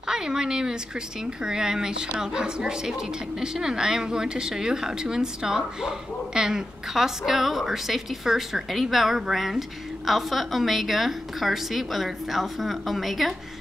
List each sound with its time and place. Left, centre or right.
0.1 s a woman's voice: centre